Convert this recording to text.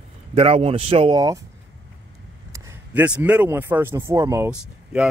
that I want to show off. This middle one first and foremost. Y'all